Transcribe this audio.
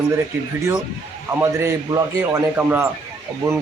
সুন্দর একটি ভিডিও। আমাদের এই ব্লকে অনেক আমরা বোন।